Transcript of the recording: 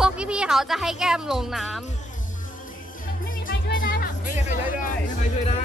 พวกพี่ๆเขาจะให้แก้มลงน้ำ ไม่มีใครช่วยได้ค่ะ ไม่มีใครช่วยได้ ไม่มีใครช่วยได้